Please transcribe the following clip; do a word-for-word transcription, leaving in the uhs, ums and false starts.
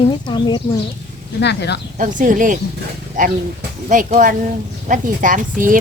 มีสามเอ็ดมื้อ คือนั่นเถอะเนาะ ต้องซื้อเลข อันไว้ก่อนวันที่สามสิบ.